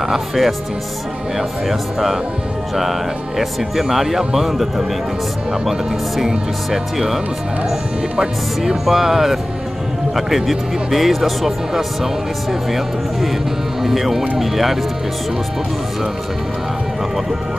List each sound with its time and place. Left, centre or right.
0.0 s speech: centre
1.7 s speech: centre
3.3 s speech: centre
6.2 s speech: centre
8.8 s speech: centre